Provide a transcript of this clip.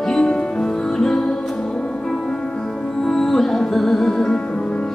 You know how the